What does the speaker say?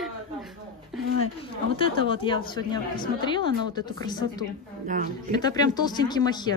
Ой, а вот это вот я сегодня посмотрела на вот эту красоту. Да. Это прям толстенький мохер.